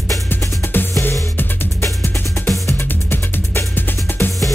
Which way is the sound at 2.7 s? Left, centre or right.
Left.